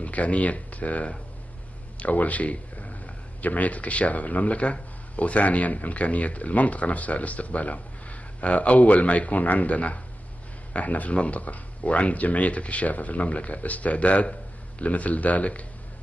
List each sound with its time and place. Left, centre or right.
0.0 s speech: left